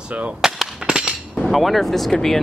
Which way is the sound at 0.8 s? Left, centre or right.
Centre.